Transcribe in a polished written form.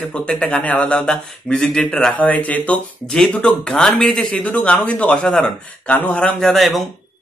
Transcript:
প্রত্যেকটা গানে আলাদা আলাদা মিউজিক ডিরেক্টর রাখা হয়েছে। তো যে দুটো গান বেরিয়েছে সেই দুটো গানও কিন্তু অসাধারণ, কানু হারামজাদা এবং